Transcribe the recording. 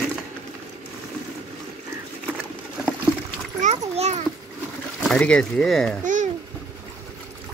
కడిగేసి.